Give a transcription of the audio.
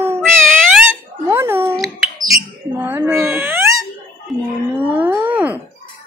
Monu, Monu, Monu.